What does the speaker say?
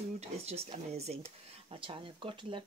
Food is just amazing. Acha, I have got to let.